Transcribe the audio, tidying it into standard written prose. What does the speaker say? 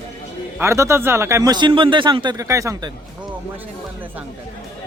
अर्धा तास झाला. काय मशीन बंद आहे सांगतायत का काय सांगतायत? हो, मशीन बंद सांगतात.